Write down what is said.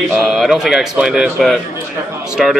I don't think I explained it, but starter.